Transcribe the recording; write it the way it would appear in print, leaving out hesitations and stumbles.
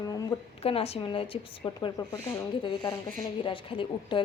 मग पटकन अशी मला चिप्स पटपट पटपट घालून घेत होते, कारण कसं ना विराज खाली उठल.